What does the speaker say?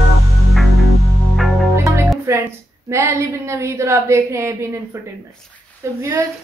अस्सलाम फ्रेंड्स, मैं अली बिन नवीद और आप देख रहे हैं बिन इंफोटेनमेंट। तो व्यूअर्स,